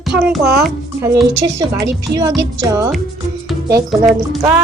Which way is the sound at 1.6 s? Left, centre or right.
Centre.